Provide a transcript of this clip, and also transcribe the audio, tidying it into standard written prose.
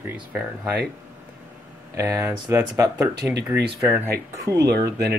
Degrees Fahrenheit. And so that's about 13 degrees Fahrenheit cooler than it